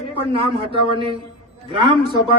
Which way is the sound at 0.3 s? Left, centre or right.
Centre.